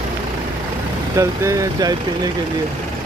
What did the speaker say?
चलते हैं चाय पीने के लिए।